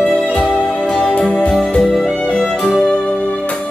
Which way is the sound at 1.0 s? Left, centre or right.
Left.